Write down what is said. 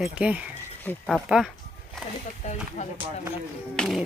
देखें ये पापा, ये।